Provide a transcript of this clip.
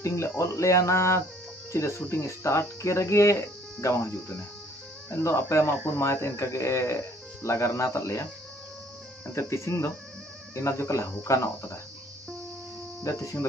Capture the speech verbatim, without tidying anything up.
Shooting le ol le ana chile shooting start ke rege gamang hiju tene endo ape ma pun mai te enka ge lagarna tat leya ente tising do ina jokala hukana otada de tising do.